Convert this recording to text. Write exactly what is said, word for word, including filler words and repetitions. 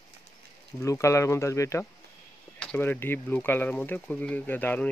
Blue কালারের মধ্যে আসবে এটা, একেবারে ডিপ ব্লু কালারের মধ্যে, খুবই দারুণ।